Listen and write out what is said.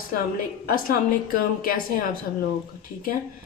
अस्सलाम वालेकुम, कैसे हैं आप सब लोग? ठीक हैं।